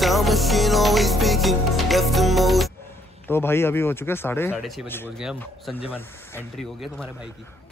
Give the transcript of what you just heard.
तो भाई अभी हो चुके हैं 6:30 बजे पहुंच गए हम संजय वन। एंट्री हो गई तुम्हारे भाई की।